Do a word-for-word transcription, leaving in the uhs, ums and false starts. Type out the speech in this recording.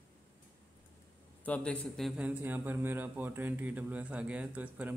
तो आप देख सकते हैं फ्रेंड्स, यहाँ पर मेरा पोर्ट्रेन T W S आ गया है। तो इस पर हम।